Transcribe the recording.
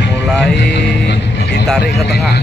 Mulai ditarik ke tengah.